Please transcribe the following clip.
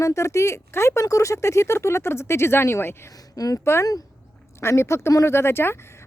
नंतर ती काही पण करू शकतात, ही तर तुला तर त्याची जाणीव आहे. पण आम्ही फक्त मनोजदादाच्या.